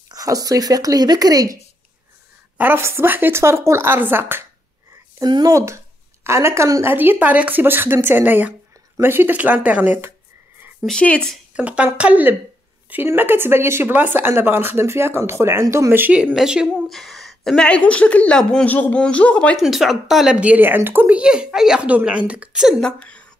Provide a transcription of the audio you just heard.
خاصو يفيق ليه بكري، راه في الصباح كيتفرقوا الأرزاق. النوض أنا كان هذه هي طريقتي باش خدمت انايا، ماشي درت الإنترنت، مشيت كنبقى نقلب فين ما كتبان لي شي بلاصة أنا باغا نخدم فيها كندخل عندهم. ماشي ما يقولش لك لا bonjour bonjour بغيت ندفع الطلب ديالي عندكم، اييه ياخذوه من عندك، تسنى.